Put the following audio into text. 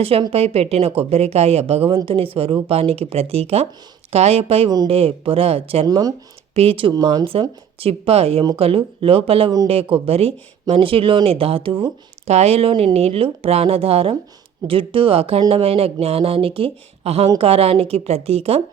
కలశంపై పెట్టిన కొబ్బరికాయ భగవంతుని స్వరూపానికి ప్రతీక. కాయపై ఉండే పొర చర్మం, పీచు మాంసం, చిప్ప ఎముకలు, లోపల ఉండే కొబ్బరి మనిషిలోని ధాతువు, కాయలోని నీళ్లు ప్రాణాధారం, జుట్టు అఖండమైన జ్ఞానానికి, అహంకారానికి ప్రతీక.